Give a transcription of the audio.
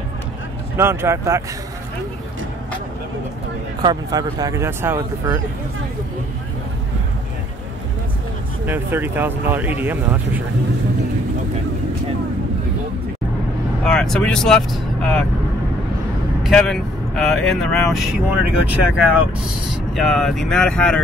Non-track pack. Carbon fiber package, that's how I would prefer it. No $30,000 EDM though, that's for sure. All right, so we just left Kevin in the Roush. He wanted to go check out the Mad Hatter.